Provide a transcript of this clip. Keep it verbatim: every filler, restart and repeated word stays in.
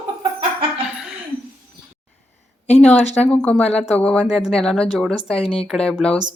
ಇನ್ನು ಅರ್ಶಿನ ಕುಂಕುಮ ಎಲ್ಲ ತೊಗೊಬಂದು ಅದನ್ನೆಲ್ಲನೂ ಜೋಡಿಸ್ತಾ ಇದ್ದೀನಿ. ಈ ಕಡೆ ಬ್ಲೌಸ್.